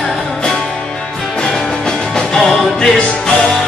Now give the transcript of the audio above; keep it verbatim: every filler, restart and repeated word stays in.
On this.